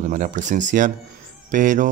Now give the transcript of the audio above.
De manera presencial, pero